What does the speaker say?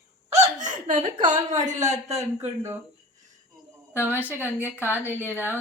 ನನಗೆ ಕಾಲ್ ಮಾಡಿಲ್ಲ ಅಂತ ಅನ್ಕೊಂಡು ತಮಾಷೆಗೆ ಹಂಗೆ ಕಾಲ್ ಎಳಿಯೋಣ.